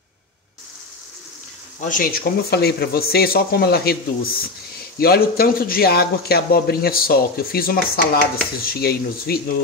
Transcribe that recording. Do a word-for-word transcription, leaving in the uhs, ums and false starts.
Ó, gente, como eu falei pra vocês, ó como ela reduz. E olha o tanto de água que a abobrinha solta. Eu fiz uma salada esses dias aí nos, no,